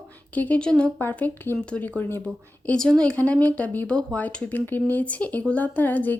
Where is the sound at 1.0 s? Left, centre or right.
Left.